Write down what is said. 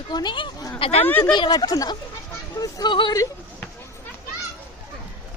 కొని దాని కింద ఈడ పట్టుకున్నా. సారీ.